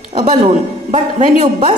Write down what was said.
balloon. But when you burst